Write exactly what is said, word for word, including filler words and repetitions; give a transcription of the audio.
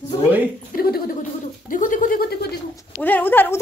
देखो देखो देखो देखो देखो देखो देखो देखो देखो, उधर उधर उधर।